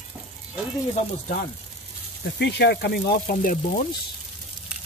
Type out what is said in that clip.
Everything is almost done. The fish are coming off from their bones.